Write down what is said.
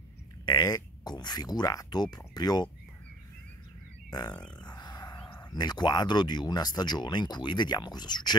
È configurato proprio nel quadro di una stagione in cui vediamo cosa succede.